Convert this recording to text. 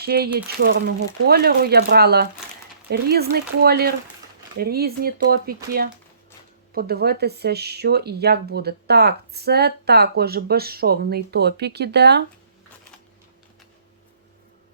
Ще є чорного кольору. Я брала різний колір, різні топіки. Подивитися, що і як буде. Так, це також безшовний топік іде.